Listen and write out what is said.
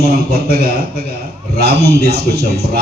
మనం కొత్తగా రాముని తీసుకొచ్చాం.